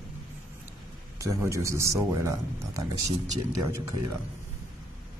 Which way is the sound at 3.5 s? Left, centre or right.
Right.